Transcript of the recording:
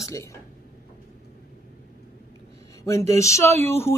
When they show you who